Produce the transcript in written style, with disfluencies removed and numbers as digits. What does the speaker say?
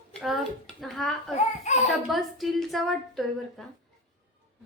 हा डब्बा स्टीलचा वाटतोय बरं का.